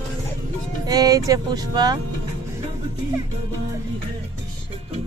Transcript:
এই যে পুষ্পা।